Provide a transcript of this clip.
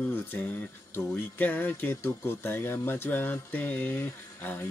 然、問いかけと答えが交わって。愛。